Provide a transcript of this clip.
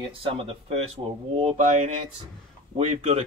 At some of the First World War bayonets. We've got a